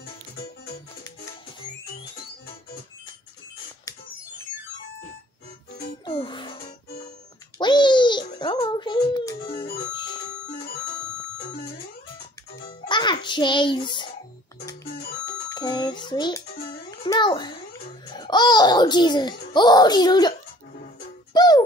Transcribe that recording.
Oh. Wait! Oh, ah, jeez. Okay, sweet. No. Oh, Jesus. Oh, Jesus. Boo!